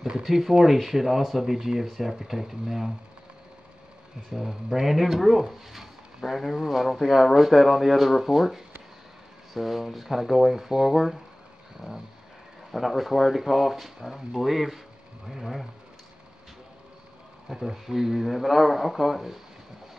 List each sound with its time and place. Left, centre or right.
0.2 s speech: centre
4.3 s speech: centre
11.8 s vehicle: right
12.7 s speech: centre
17.5 s speech: centre